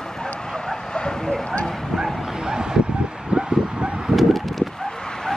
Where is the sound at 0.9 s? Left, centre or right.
Left.